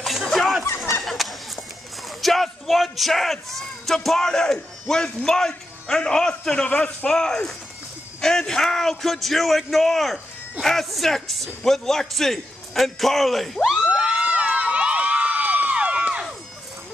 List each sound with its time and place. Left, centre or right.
0.0 s a sound: centre
2.2 s speech: centre
13.8 s crowd: centre